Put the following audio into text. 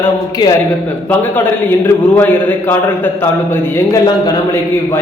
முக்கிய அறிவிப்பு. வங்கக்கடலில் இன்று உருவாகிறது காற்றழுத்த தாழ்வு பகுதி. எங்கெல்லாம் கனமழைக்கு